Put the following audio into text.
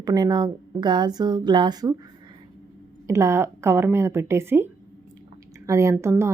ఇప్పుడు నేను గాజు గ్లాసు ఇలా కవర్ మీద పెట్టేసి అది ఎంత ఉందో.